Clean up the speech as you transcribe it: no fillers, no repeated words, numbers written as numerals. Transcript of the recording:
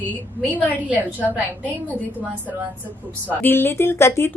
मी मराठी लाईव्हच्या prime time मध्ये तुम्हा सर्वांचं खूप स्वागत. दिल्लीतील कथित.